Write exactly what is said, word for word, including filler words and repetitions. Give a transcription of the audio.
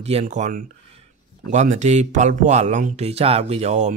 Jien kon gwan ti pal pwal long ti cha gi jo.